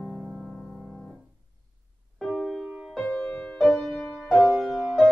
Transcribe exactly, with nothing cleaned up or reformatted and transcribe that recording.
(no speech)